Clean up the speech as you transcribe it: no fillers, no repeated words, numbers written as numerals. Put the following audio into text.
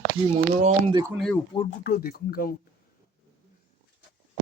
কি মনোরম দেখুন, এই উপরগুলো দেখুন কেমন।